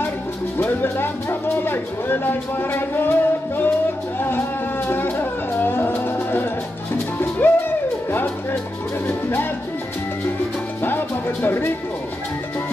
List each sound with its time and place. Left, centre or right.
0.6 s speech: left
4.2 s music: left
9.0 s music: left
11.4 s speech: left